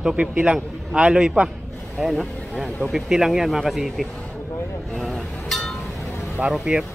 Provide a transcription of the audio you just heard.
250 lang. Alloy pa. Ayan, oh. Ayan, 250 lang yan mga ka-city. Paro.